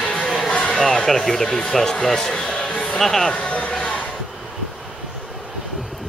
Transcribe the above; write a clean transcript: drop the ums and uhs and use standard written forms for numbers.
Oh, I've got to give it a B++. And I have.